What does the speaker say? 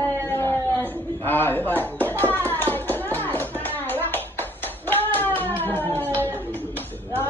Rồi, bye bye. Bye bye. Hai, ba. Rồi.